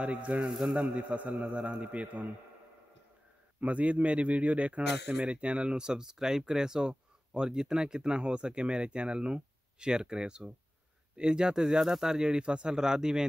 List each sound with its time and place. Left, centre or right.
0.0 s a man's voice: right
0.5 s a man's voice: centre
0.9 s a man's voice: right
3.6 s a man's voice: right
5.8 s speech: right
12.7 s speech: right